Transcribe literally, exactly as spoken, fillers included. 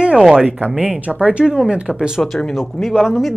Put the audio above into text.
Teoricamente, a partir do momento que a pessoa terminou comigo, ela não me